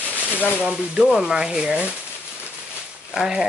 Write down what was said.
Because I'm going to be doing my hair. I